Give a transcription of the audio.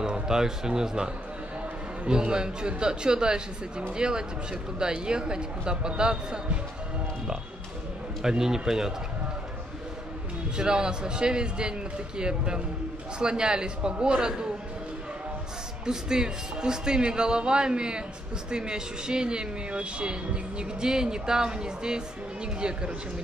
Так что не знаю. Не Думаем, что дальше с этим делать, вообще куда ехать, куда податься. Да. Одни непонятки. Вчера у нас вообще весь день мы такие прям слонялись по городу с пустыми головами, с пустыми ощущениями, вообще нигде, ни там, ни здесь, нигде, короче, мы.